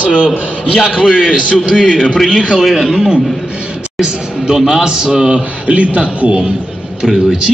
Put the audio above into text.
Як ви сюди приїхали? Ну, до нас літаком прилетів.